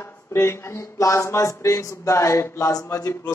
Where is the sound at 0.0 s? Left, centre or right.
Left.